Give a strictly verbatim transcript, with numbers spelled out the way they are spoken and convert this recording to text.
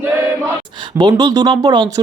বন্ডুল দু নম্বর অঞ্চল।